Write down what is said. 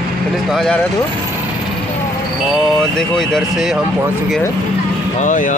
तनिष कहाँ जा रहा है तू? और देखो इधर से हम पहुँच चुके हैं। हाँ, यहाँ।